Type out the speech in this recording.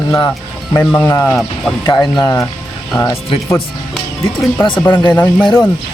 Na may mga pagkain na street foods. Dito rin pala sa barangay namin mayroon.